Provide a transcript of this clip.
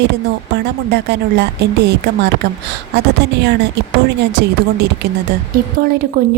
ആയിരുന്നു പണമുണ്ടാക്കാനുള്ള എന്റെ ഏക മാർഗം. അത് തന്നെയാണ് ഇപ്പോഴും ഞാൻ ചെയ്തുകൊണ്ടിരിക്കുന്നത്. ഇപ്പോൾ ഒരു കുഞ്ഞു.